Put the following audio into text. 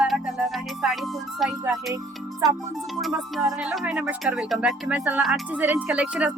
Colour आहे, साडी फुल size आहे, चापून चुपून बसणार. हॅलो, हाय, नमस्कार, welcome back to my channel. आजची जे रेंज कलेक्शन.